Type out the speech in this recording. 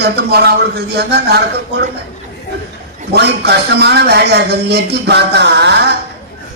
எடுத்து போறான். அவளுக்கு இது எங்க நடக்க கொடுமை. போய் கஷ்டமான வேலையா இருக்குது. எட்டி பார்த்தா.